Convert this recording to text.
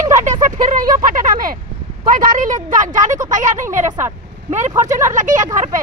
घंटे से फिर रही हूँ पटना में, कोई गाड़ी ले जाने को तैयार नहीं मेरे साथ। मेरी फॉर्च्यूनर लगी है घर पे।